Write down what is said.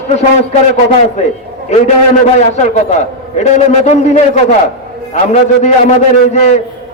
সংস্কারের কথা আছে, এইটা হলো ভাই আসার কথা, এটা হলো নতুন দিনের কথা। আমরা যদি আমাদের এই যে